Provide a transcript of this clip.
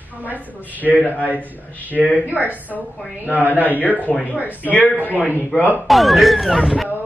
How am I supposed to share the iTunes? Share. You are so corny. Nah, you're corny. You are so corny, bro. You're corny. So